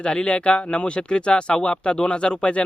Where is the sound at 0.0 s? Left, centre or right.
Left.